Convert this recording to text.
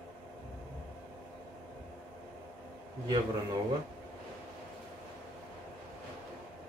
Евронова.